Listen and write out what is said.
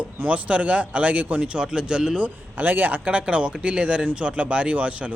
మోస్తరుగా, అలాగే కొన్ని చోట్ల జల్లులు, అలాగే అక్కడక్కడ ఒకటి లేదా రెండు చోట్ల భారీ వర్షాలు.